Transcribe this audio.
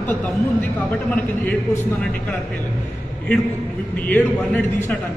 అంత దమ్ముంది కాబట్టి మనకి ఏడుపు వస్తుంది అన్నట్టు ఇక్కడ అనిపించలేదు. ఏడుపు ఇప్పుడు ఏడు 1 తీసినట్టు.